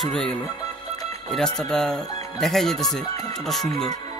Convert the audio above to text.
শুরু হয়ে গেল। এই রাস্তাটা দেখাই যেতেছে কতটা সুন্দর।